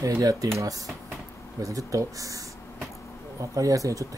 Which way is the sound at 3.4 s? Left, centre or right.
Right.